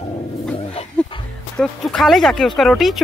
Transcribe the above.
तो तू खा ले जाके उसका रोटी।